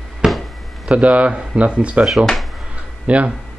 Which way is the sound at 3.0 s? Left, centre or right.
Right.